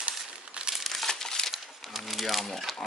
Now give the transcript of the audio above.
Andiamo a